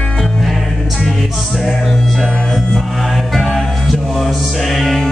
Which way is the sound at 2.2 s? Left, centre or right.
Centre.